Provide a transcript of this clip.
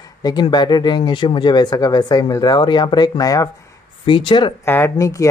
लेकिन battery draining issue मुझे वैसा का वैसा ही मिल रहा है। और यहाँ पर एक नया फीचर ऐड नहीं किया।